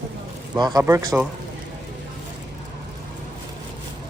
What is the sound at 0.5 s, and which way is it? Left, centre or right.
Speech, centre.